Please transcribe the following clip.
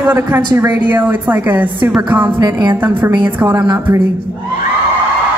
Go to country radio. It's like a super confident anthem for me. It's called I'm Not Pretty.